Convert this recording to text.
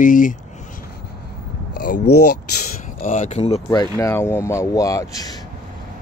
I walked, I can look right now on my watch.